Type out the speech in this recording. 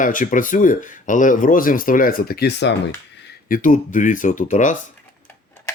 Чи працює, але в роз'єм вставляється такий самий. І тут, дивіться, отут раз.